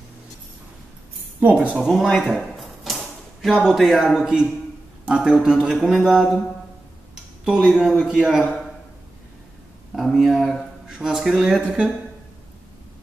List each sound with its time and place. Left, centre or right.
1.4 s a man's voice: centre
2.0 s typewriter: centre
3.5 s a man's voice: centre
7.4 s a man's voice: centre
9.9 s speech: centre
10.9 s a man's voice: centre